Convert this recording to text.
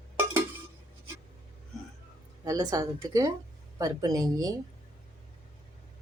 வெள்ளை சாதத்துக்கு பருப்பு நெய்.